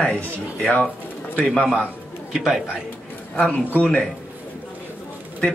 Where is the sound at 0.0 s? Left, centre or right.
Centre.